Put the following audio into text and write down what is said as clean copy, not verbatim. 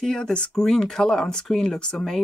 Here, this green color on screen looks amazing.